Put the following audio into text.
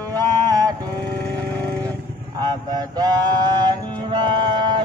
Abadani.